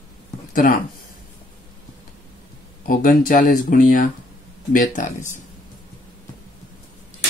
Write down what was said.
3, 39 ગુણ્યા 42.